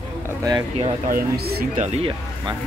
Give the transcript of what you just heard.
Ela tá aqui, ela tá olhando um cinto ali, ó. Mas